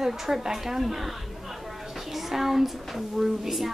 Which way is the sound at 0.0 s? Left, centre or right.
Centre.